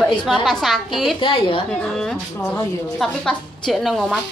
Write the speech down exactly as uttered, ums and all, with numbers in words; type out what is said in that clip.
Mbak Isma pas sakit. Tiga ya. Heeh. Loro ya. Tapi pas jek nang omah.